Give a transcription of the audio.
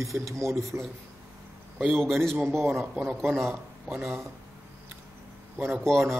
Different mode of life. Kwa hiyo organism ambao wanakuwa wana.